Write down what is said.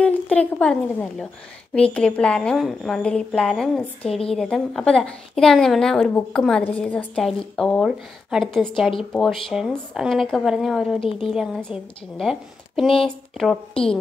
ഇത്രയൊക്കെ പറഞ്ഞിരുന്നല്ലോ, വീക്ക്ലി പ്ലാനും മന്ത്ലി പ്ലാനും സ്റ്റഡി രഥം. അപ്പോൾ ഇതാണ് ഞാൻ പറഞ്ഞ ഒരു ബുക്ക് മാതിരി ചെയ്ത സ്റ്റഡി ഓൾ, അടുത്ത് സ്റ്റഡി പോർഷൻസ്, അങ്ങനെയൊക്കെ പറഞ്ഞ ഓരോ രീതിയിൽ അങ്ങനെ ചെയ്തിട്ടുണ്ട്. പിന്നെ റൊട്ടീൻ.